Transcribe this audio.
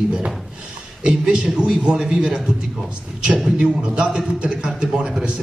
Vivere. E invece lui vuole vivere a tutti i costi. Cioè, quindi uno, date tutte le carte buone per essere